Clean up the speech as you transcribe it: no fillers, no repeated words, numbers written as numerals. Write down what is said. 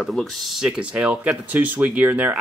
It looks sick as hell. Got the Too Sweet gear in there.